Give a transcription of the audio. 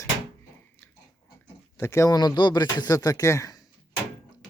Таке воно добре, чи це таке?